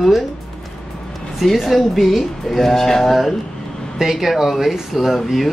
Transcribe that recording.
See you soon, B. Ayan. Take care always. Love you.